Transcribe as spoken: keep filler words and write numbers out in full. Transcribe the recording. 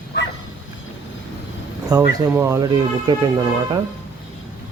House ఏమో already book అయిపోయింది అనమాట.